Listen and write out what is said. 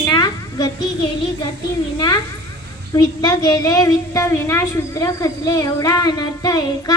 गती गेली, गती विना वित्त गेले, वित्त विना शूद्र खचले. एवढा अनर्थ एका.